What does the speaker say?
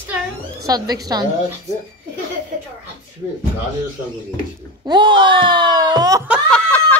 Satvik stone. Whoa!